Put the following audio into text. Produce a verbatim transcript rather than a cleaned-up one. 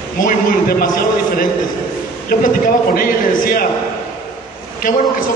Muy, muy, demasiado diferentes. Yo platicaba con ella y le decía, qué bueno que somos.